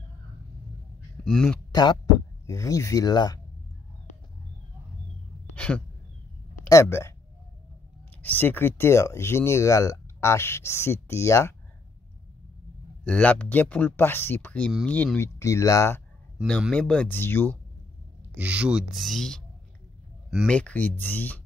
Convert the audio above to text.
Nou t ap rive la. Enben, sekretè jeneral HCT a, l ap gen pou l pase premye nwit li la nan men bandi yo jodi mèkredi.